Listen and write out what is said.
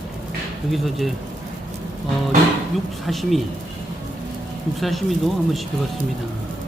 여기서 이제 육사시미도 한번 시켜봤습니다.